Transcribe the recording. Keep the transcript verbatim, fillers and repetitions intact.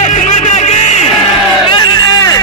माता की।